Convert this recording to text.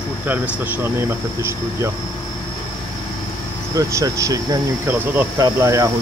Fú, természetesen a németet is tudja. Fröccsegység, menjünk el az adattáblájához.